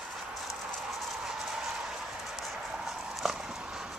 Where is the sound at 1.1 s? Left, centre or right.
Centre.